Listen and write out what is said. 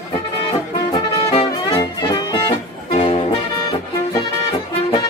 (no speech)